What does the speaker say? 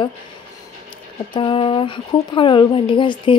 आता खूप हळूहळू भांडी घासते.